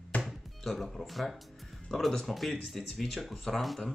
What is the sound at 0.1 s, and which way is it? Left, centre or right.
Music, left.